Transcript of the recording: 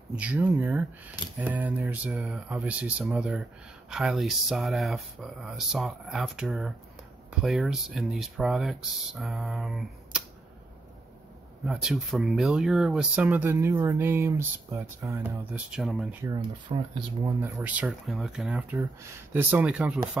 Jr., and there's obviously some other highly sought after players in these products. Not too familiar with some of the newer names, but I know this gentleman here on the front is one that we're certainly looking after. This only comes with